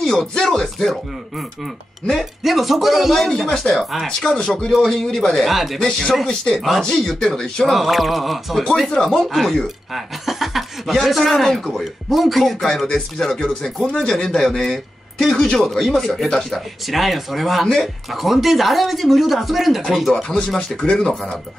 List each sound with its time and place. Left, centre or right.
0.3 s speech: centre
2.4 s speech: centre
3.2 s speech: centre
5.5 s speech: centre
5.8 s speech: centre
16.8 s speech: centre
20.3 s speech: centre